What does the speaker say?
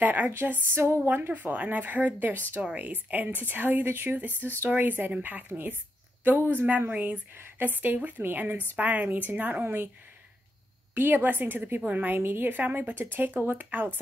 that are just so wonderful. And I've heard their stories. And to tell you the truth, it's the stories that impact me. It's those memories that stay with me and inspire me to not only be a blessing to the people in my immediate family, but to take a look outside.